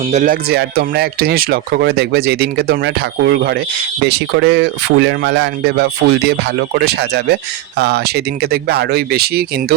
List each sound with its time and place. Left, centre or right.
0.1 s speech: right